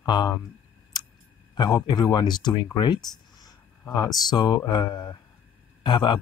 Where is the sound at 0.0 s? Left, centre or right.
Centre.